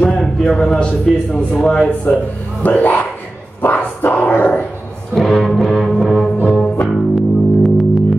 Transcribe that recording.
Первая наша песня называется Black Pastor.